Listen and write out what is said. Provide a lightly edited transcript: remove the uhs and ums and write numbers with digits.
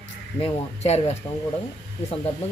మేము చేరవేస్తాం కూడా ఈ సందర్భంగా.